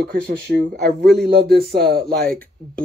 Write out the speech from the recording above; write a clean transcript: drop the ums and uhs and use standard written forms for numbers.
Christmas shoe. I really love this like.